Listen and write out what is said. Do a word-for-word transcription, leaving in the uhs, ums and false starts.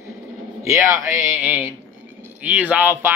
Yeah, and, and use all five.